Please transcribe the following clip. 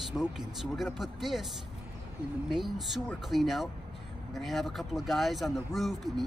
Smoking. So we're gonna put this in the main sewer clean out. We're gonna have a couple of guys on the roof, in the